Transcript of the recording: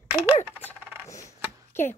It worked. Okay.